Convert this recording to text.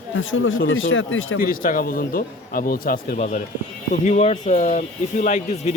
1630 টাকা, 30 টাকা। 30 টাকা পর্যন্ত বলছে আজকের বাজারে। তো viewers, if you like this video.